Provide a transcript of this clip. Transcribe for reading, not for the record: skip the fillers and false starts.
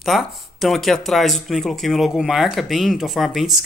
Tá? Então aqui atrás eu também coloquei meu logomarca, de uma forma bem discreta.